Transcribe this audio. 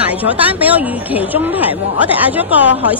埋咗單比我預期中平喎，我哋嗌咗個海。